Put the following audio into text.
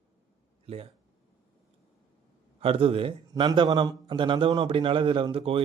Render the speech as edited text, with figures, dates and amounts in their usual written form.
இல்லையா? அடுத்தது நந்தவனம். அந்த நந்தவனம் அப்படின்னால இதில் வந்து கோயில்.